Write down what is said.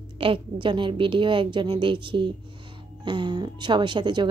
একজনের ভিডিও একজনে দেখি, সবার সাথে।